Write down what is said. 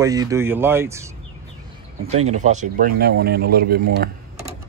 Way you do your lights. I'm thinking if I should bring that one in a little bit more.